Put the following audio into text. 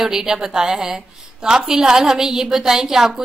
Biodata बताया है, तो आप फिलहाल हमें ये बताएं कि आपको।